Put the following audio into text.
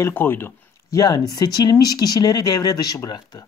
El koydu. Yani seçilmiş kişileri devre dışı bıraktı.